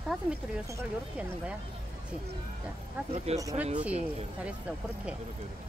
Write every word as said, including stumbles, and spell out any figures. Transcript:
가슴 밑으로 요 손가락 요렇게 였는 거야. 그렇지. 자, 가슴 밑으로. 이렇게, 이렇게, 그렇지. 이렇게, 이렇게. 잘했어. 그렇게. 이렇게 이렇게.